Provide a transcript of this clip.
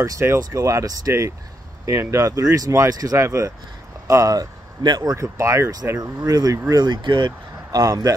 Our sales go out of state, and the reason why is because I have a network of buyers that are really, really good, that